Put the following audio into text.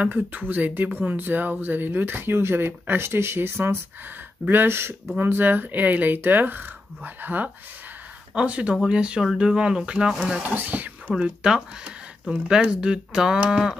Un peu tout, vous avez des bronzers, vous avez le trio que j'avais acheté chez Essence, blush, bronzer et highlighter. Voilà. Ensuite, on revient sur le devant. Donc là, on a tout ce qui est pour le teint. Donc base de teint.